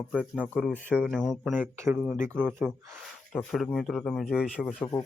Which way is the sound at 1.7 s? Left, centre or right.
Right.